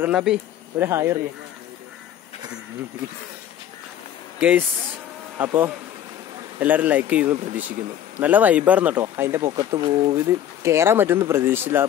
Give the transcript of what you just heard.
കണ്ണാപ്പി ഒരു ഹായ് എറിഞ്ഞു ഗൈസ്. അപ്പോൾ എല്ലാവരും ലൈക്ക് ചെയ്യുമെന്ന് പ്രതീക്ഷിക്കുന്നു. നല്ല വൈബായിരുന്നു കേട്ടോ. അതിന്റെ പൊക്കത്ത് പോയത് കയറാൻ പറ്റുമെന്ന് പ്രതീക്ഷിച്ചില്ല.